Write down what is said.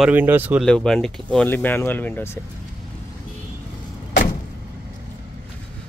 Power Windows కూడా లేవు బండికి, ఓన్లీ మాన్యువల్ విండోసే.